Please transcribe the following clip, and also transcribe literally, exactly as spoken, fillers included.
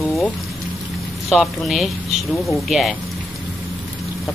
तो सॉफ्ट होने शुरू हो गया है।